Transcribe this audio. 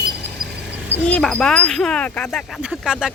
ই বাবা, কাদা কাদা কাদা।